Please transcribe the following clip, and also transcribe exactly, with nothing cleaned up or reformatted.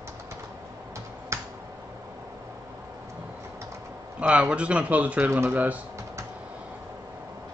All right, we're just gonna close the trade window, guys.